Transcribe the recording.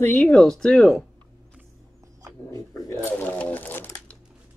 The Eagles, too. You forgot.